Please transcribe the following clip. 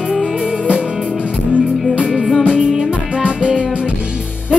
For me and my Bobby McGee.